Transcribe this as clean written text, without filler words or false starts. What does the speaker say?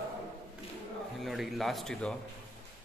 ಇಲ್ಲಿ ನೋಡಿ, ಲಾಸ್ಟ್ ಇದು.